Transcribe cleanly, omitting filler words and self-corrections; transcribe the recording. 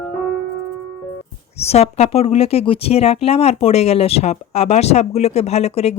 সব কাপড়গুলোকে গুছিয়ে রাখলাম আর পড়ে গেল সব। আবার সবগুলোকে ভালো করে।